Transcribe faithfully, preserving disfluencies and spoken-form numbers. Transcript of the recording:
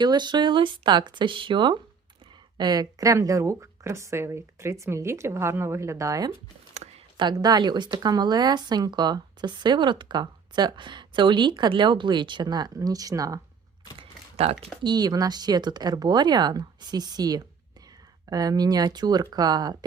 І лишилось. Так, це що? Е, Крем для рук, красивий, тридцять мілілітрів, гарно виглядає. Так, далі ось така малесенька, це сиворотка, це, це олійка для обличчя на, нічна. Так, і в нас ще тут Erborian C C, е, мініатюрка.